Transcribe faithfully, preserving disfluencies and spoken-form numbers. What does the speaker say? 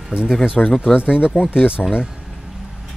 As intervenções no trânsito ainda aconteçam, né?